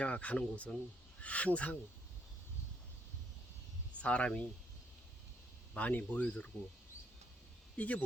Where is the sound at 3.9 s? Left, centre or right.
Centre.